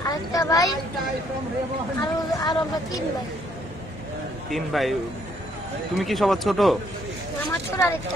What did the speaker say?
আরেকটা ভাই, আর আমরা তিন ভাই। তিন ভাই। তুমি কি সবার ছোট? আমার ছোট আরেকটা।